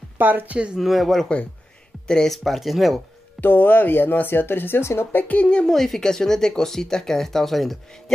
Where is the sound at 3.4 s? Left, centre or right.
Left.